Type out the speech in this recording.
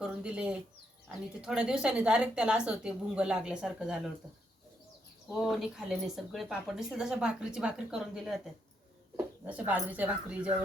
करून दिले आणि ते थोड्या दिवसांनी डायरेक्ट त्याला असं ते भुंग लागल्यासारखं झालं होतं. कोणी खाल्ले नाही सगळे पापड. नुसते जशा भाकरीची भाकरी करून दिल्या होत्या, जशा बाजरीच्या भाकरी जेवण.